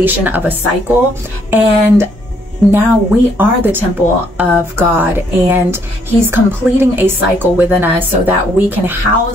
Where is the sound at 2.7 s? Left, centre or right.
Centre.